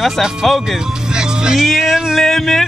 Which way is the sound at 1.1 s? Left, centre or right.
Centre.